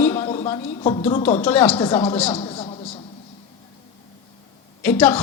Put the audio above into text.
খুব দ্রুত চলে আসতেছে আমাদের সামনে। এটা।